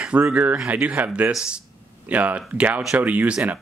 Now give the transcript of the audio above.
Ruger, I do have this Gaucho to use in a